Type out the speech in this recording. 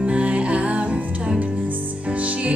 My hour of darkness, she